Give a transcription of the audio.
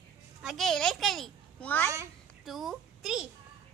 Okey, lagi sekali. 1, 2, 3.